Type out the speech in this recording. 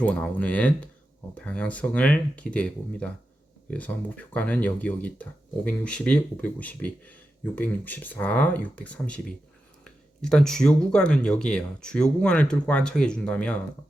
나오는 방향성을 기대해 봅니다. 그래서 목표가는 여기 여기 있다. 562, 552, 664, 632. 일단 주요 구간은 여기에요. 주요 구간을 뚫고 안착해 준다면